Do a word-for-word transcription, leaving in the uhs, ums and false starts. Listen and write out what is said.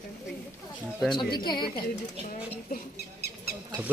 पहन लो।